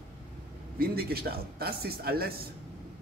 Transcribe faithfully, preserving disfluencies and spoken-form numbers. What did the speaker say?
Windige Staub, das ist alles.